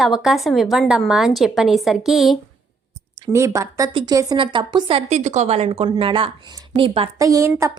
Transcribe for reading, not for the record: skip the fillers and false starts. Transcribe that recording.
అవకాశం ఇవ్వండమ్మా అని చెప్పనేసరికి, నీ భర్త చేసిన తప్పు సరిదిద్దుకోవాలనుకుంటున్నాడా? నీ భర్త ఏం తప్పు